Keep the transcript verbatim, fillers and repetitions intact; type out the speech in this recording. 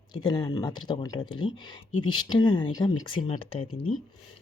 ಇದನ್ನು ನಾನು ಮಾತ್ರ ತೊಗೊಂಡಿರೋದಿಲ್ಲಿ. ಇದಿಷ್ಟನ್ನು ನಾನೀಗ ಮಿಕ್ಸಿ ಮಾಡ್ತಾಯಿದ್ದೀನಿ.